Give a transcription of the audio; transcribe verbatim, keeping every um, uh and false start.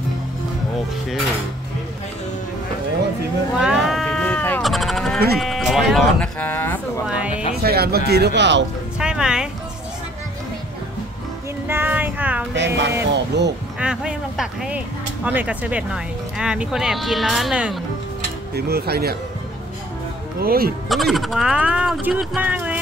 โอเค โอ้ฝีมือ ว้าว ฝีมือใครครับ ระวังร้อนนะครับ สวย ใช่อันเมื่อกี้หรือเปล่า ใช่ไหม กินได้ค่ะออม แป้งบาง เล็ต กรอบลูก อ่ะพ่อเอ็มลองตักให้ออมเล็ตกับเชอร์เบตหน่อย อ่า มีคนแอบกินแล้วหนึ่ง ฝีมือใครเนี่ย เฮ้ยเฮ้ย ว้าว ยืดมากเลย.